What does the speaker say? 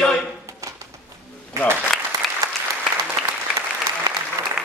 Bravo.